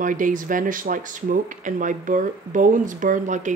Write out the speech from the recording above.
My days vanish like smoke, and my bones burn like a